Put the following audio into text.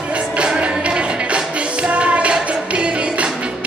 This burning desire to be with you.